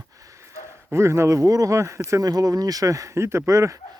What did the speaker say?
Вигнали ворога, і це найголовніше. І тепер